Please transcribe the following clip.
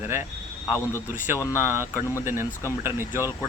ಆ ಒಂದು ದೃಶ್ಯವನ್ನು ಕಣ್ಣು ಮುಂದೆ ನೆನೆಸ್ಕೊಂಡ್ಬಿಟ್ರೆ ನಿಜವಾಗ್ಲೂ ಕೂಡ.